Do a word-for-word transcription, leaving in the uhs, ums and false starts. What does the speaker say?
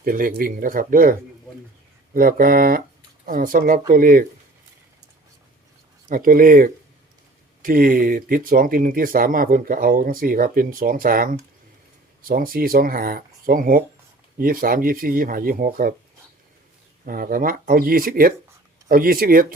เป็นเลขวิ่งนะครับ เด้อ แล้วก็ อ่าสำหรับตัวเลข อ่าตัวเลข ที่ติดสองติดหนึ่งติดสามมาเพิ่นก็เอาทั้งสี่ครับ เป็นสองสาม สองสี่สองห้าสองหกยี่สามยี่สี่ยี่ห้ายี่หกครับ อ่าก็มาเอายี่สิบเอ็ดเอายี่สิบเอ็ด